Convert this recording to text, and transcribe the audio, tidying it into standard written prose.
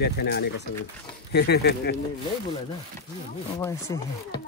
थे ना आने का समय। नहीं बोला ना। वो ऐसे है।